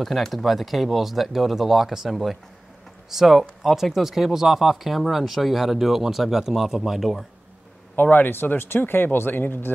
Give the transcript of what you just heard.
Connected by the cables that go to the lock assembly. So I'll take those cables off camera and show you how to do it once I've got them off of my door. Alrighty, so there's two cables that you need to